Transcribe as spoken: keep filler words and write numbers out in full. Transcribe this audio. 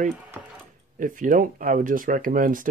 If you don't, I would just recommend sticking.